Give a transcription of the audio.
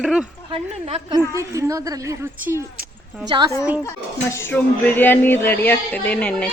ಹಣ್ಣನ್ನ ಕದ್ದಿ ತಿನ್ನೋದ್ರಲ್ಲಿ ರುಚಿ ಜಾಸ್ತಿ. ಮಶ್ರೂಮ್ ಬಿರಿಯಾನಿ ರೆಡಿ ಆಗ್ತಿದೆ. ನೆನ್ನೆ.